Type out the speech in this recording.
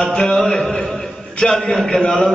40 کنالاں۔